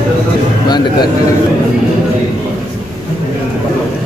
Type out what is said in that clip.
Dekat.